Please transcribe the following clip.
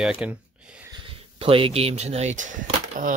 I can play a game tonight.